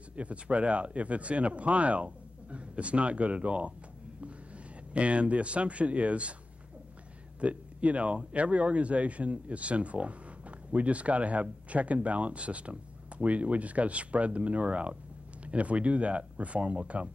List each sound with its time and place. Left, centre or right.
0.1 s speech: right
4.9 s speech: right
7.3 s speech: right